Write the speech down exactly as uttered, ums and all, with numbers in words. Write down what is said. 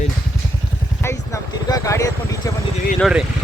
Guys, ನಾವು ತಿರ್ಗಾ ಗಾಡಿ ಹತ್ಕೊಂಡು ಈಚೆ ಬಂದಿದ್ದೀವಿ. ಇಲ್ಲಿ ನೋಡ್ರಿ.